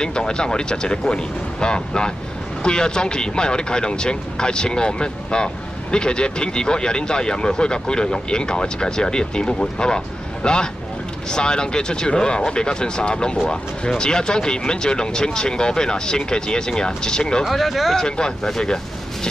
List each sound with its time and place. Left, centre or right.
0.0 s speech: left
17.5 s speech: centre
18.0 s speech: centre